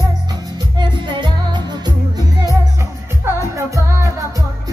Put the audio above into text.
Esperando tu regreso, atrapada por.